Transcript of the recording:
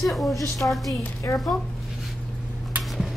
We'll just start the air pump.